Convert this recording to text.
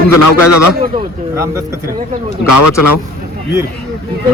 तुमचं नाव काय दादा? रामदास कचरे. गावाचं नाव? वीर.